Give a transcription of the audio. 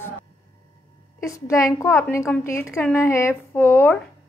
इस ब्लैंक को आपने कंप्लीट करना है। 4।